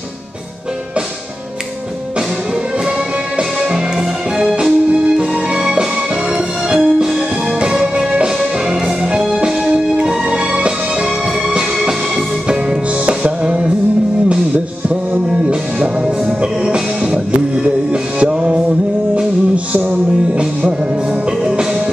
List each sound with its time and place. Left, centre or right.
4.5 s music: centre
13.0 s music: right
15.2 s music: centre
19.5 s music: right